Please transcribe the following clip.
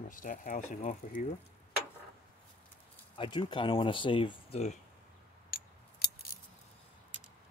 Thermostat housing off of here. I do kind of want to save the